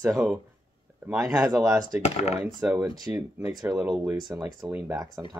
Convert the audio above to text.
So mine has elastic joints, so she makes her a little loose and likes to lean back sometimes.